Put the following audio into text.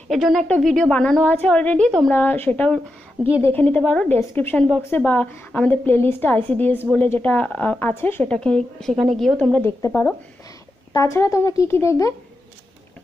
এর জন্য একটা ভিডিও বানানো আছে অলরেডি, তোমরা সেটাও গিয়ে দেখে নিতে পারো ডেসক্রিপশান বক্সে বা আমাদের প্লেলিস্টে আইসিডিএস বলে যেটা আছে সেখানে গিয়েও তোমরা দেখতে পারো। তাছাড়া তোমরা কী কী দেখবে?